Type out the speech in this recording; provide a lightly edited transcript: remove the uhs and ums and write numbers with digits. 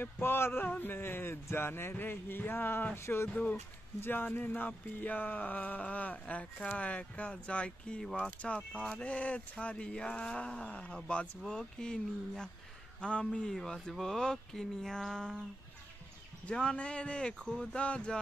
পরাণে জানে রে হিয়া, শুধু জানে না পিয়া, একা একা যায় কি বাঁচা তারে ছাড়িয়া, বাঁচবো কি নিয়া আমি বাঁচবো কি নিয়া, জানে রে খোদা।